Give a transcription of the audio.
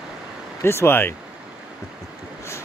This way.